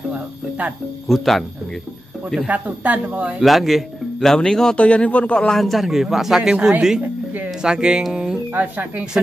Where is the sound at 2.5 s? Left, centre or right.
Centre.